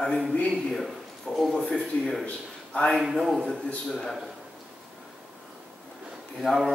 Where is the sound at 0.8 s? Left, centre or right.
Centre.